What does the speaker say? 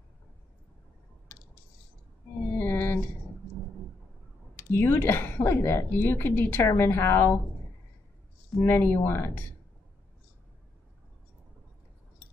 And you look at that. You could determine how many you want.